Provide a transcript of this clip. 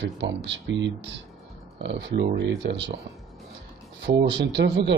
Pump speed, flow rate, and so on. For centrifugal.